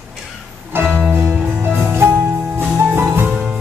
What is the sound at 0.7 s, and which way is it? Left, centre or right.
Music, right.